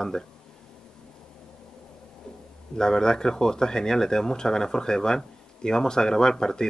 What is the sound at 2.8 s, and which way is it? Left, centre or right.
Speech, centre.